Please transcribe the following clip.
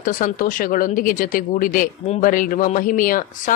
ಸಂತೋಷಗಳೊಂದಿಗೆ ಜೊತೆಗೂಡಿದೆ. ಮುಂಬರಲಿರುವ ಮಹಿಮೆಯ.